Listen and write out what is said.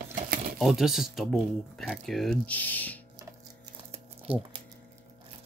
Oh, this is double package. Cool.